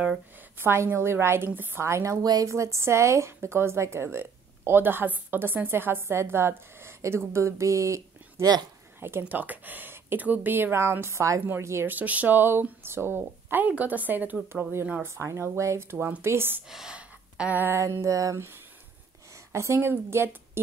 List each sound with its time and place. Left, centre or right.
0.6 s speech: right
1.8 s speech: right
9.2 s speech: right
11.9 s speech: right
14.5 s speech: right
16.6 s gasp: centre
18.0 s a woman's voice: right